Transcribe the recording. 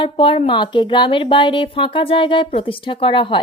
পর মাকে গ্রামের বাইরে ফাঁকা জায়গায় প্রতিষ্ঠা করা হয়।